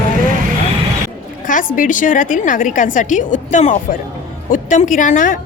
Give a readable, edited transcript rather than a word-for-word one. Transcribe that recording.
खास बीड शहरातील नागरिकांसाठी उत्तम ऑफर. उत्तम किराणा.